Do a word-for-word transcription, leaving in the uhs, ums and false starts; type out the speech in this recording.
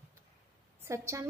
Sacha.